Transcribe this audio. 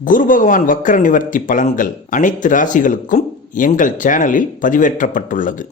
குரு பகவான் வக்கர நிவர்த்தி பலன்கள் அனைத்து ராசிகளுக்கும் எங்கள் சேனலில் பதிவேற்றப்பட்டுள்ளது.